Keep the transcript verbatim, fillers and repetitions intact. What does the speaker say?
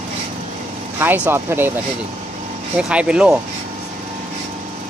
ขายสอบเท่าใดบัดนี้ เคยขายเป็นโล